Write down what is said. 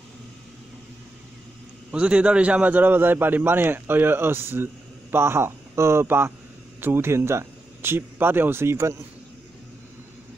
我是铁道理想，这在108年2月28号228竹田站8点51分。